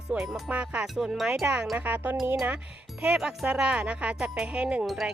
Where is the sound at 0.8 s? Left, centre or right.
Centre.